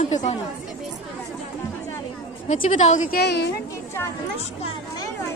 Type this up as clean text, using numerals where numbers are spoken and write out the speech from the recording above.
पे कौन है? बच्चे बताओगे क्या है ये? नमस्कार, मैं।